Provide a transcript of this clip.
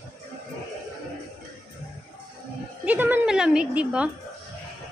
Hindi naman malamig, di ba?